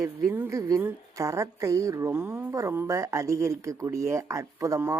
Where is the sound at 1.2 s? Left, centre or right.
Right.